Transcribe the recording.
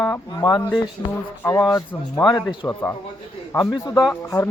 Mandesh news, आवाज माणदेशाचा. आम्ही सुद्धा.